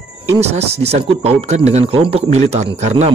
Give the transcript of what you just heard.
Insas disangkut pautkan dengan kelompok militan karena